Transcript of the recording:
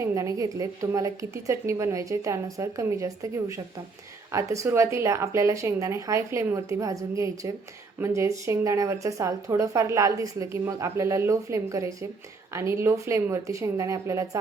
शेंगदाणे घेतलेत. तुम्हाला किती चटणी बनवायची त्यानुसार कमी जास्त घेऊ शकता. आता सुरुवातीला आपल्याला शेंगदाणे हाय फ्लेमवरती भाजून घ्यायचे, म्हणजे शेंगदाण्यावरचं साल थोडंफार लाल दिसलं की मग आपल्याला लो फ्लेम करायचे आणि लो फ्लेमवरती शेंगदाणे आपल्याला.